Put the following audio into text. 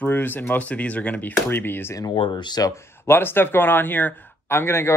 brews, and most of these are going to be freebies in order. So a lot of stuff going on here. I'm going to go